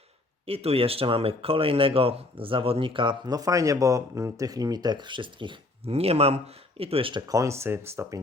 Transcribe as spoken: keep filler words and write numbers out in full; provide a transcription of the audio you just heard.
I tu jeszcze mamy kolejnego zawodnika. No fajnie, bo mm, tych limitek wszystkich nie mam. I tu jeszcze coinsy sto pięćdziesiąt.